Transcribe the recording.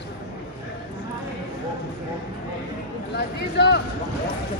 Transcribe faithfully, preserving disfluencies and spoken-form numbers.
يلا زيزو.